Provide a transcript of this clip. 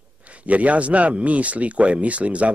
Jer ja znam misli koje mislim za